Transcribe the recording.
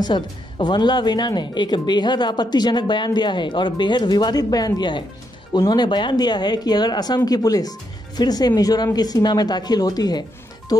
सांसद वनलालवेना ने एक बेहद आपत्तिजनक बयान दिया है और बेहद विवादित बयान दिया है। उन्होंने बयान दिया है कि अगर असम की पुलिस फिर से मिजोरम की सीमा में दाखिल होती है तो